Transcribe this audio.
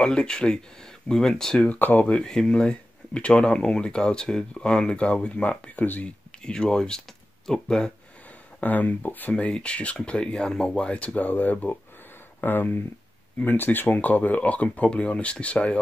We went to a car boot Himley, which I don't normally go to. I only go with Matt because he drives up there. But for me, it's just completely out of my way to go there. But went to this one car boot, I can probably honestly say